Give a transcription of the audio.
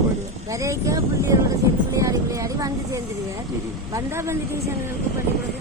வரைக்க பிள்ளைகளோட சேர்ந்து விளையாடி விளையாடி வந்து சேர்ந்துருவேன். வந்தா வந்து டியூஷனுக்கு பள்ளிக்கூடத்துக்கு.